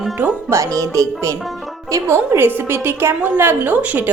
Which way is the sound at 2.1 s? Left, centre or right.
Right.